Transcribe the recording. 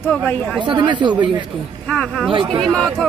हो गई। सदमे से हो गई उसकी। हाँ, उसकी भी मौत हो।